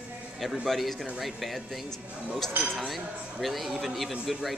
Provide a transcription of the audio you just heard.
Everybody is going to write bad things most of the time, really. Even good writers.